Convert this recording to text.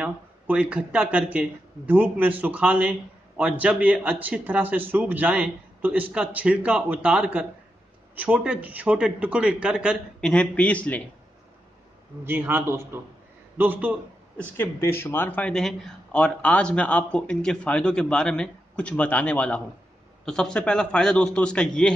को इकट्ठा करके धूप में सुखा लें और जब ये अच्छी तरह से सूख जाएं तो इसका छिलका उतार कर छोटे छोटे टुकड़े कर कर इन्हें पीस लें। जी हाँ दोस्तों इसके बेशुमार फ़ायदे हैं और आज मैं आपको इनके फ़ायदों के बारे में कुछ बताने वाला हूँ। तो सबसे पहला फ़ायदा दोस्तों इसका ये।